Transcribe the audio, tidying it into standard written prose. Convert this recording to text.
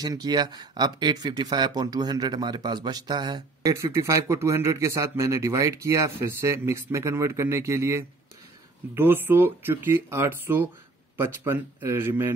किया। अब 855 अपॉन 200 हमारे पास बचता है। 855 को 200 के साथ मैंने डिवाइड किया फिर से मिक्स में कन्वर्ट करने के लिए। 200 चूंकि 855 रिमेंडर।